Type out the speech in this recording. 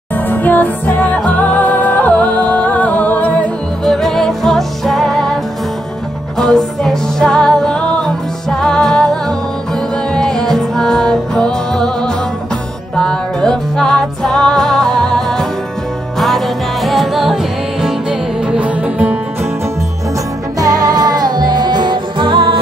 Yotzer Or u'varei Choshech, Oseh Shalom, Shalom u'varei et hakol. Baruch atah Adonai Eloheinu.